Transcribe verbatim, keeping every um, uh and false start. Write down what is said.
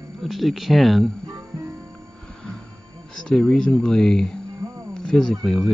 Much as you can, stay reasonably physically loose.